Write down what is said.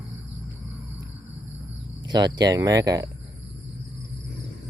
สอดแจ้งมากะ